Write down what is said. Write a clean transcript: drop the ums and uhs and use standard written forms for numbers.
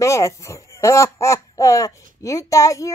Mess. You thought you